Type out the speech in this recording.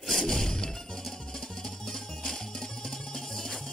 (no speech)